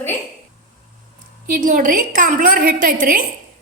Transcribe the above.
ಇದು ನೋಡ್ರಿ, ಕಾಂಪ್ಲೋರ್ ಹಿಟ್ಟು ಐತ್ರಿ.